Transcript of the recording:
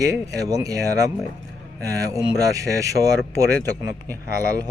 এবং এহরাম উমরা শেষ হওয়ার পরে যখন আপনি হালাল।